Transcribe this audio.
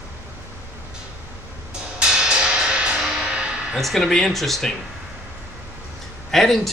That's going to be interesting. Adding